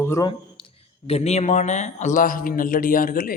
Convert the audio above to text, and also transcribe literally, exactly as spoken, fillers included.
போகிறோம். கண்ணியமான அல்லாஹ்வின் நல்லடியார்களே.